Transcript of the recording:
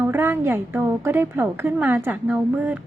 ร่างใหญ่โตก็ได้โผล่ขึ้นมาจากเงามืด